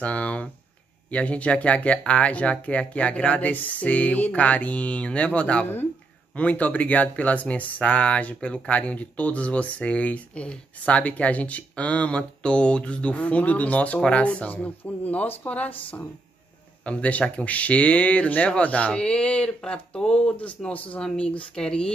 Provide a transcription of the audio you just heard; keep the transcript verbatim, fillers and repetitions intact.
E a gente já quer, já quer aqui agradecer, agradecer o né? carinho, né, vó Dalva? Uhum. Muito obrigado pelas mensagens, pelo carinho de todos vocês. É. Sabe que a gente ama todos do fundo do nosso coração. todos No fundo do nosso coração. Vamos deixar aqui um cheiro, né, vó Dalva? Um cheiro para todos os nossos amigos queridos.